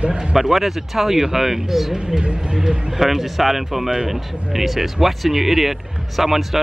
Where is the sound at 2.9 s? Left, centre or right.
Centre.